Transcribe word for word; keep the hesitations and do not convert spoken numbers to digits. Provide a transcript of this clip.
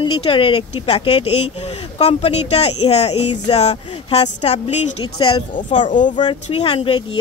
লিটারের একটি প্যাকেট। এই কোম্পানিটা is has established itself for over three hundred.